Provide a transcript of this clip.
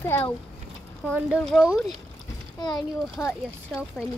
Fell on the road and you hurt yourself and you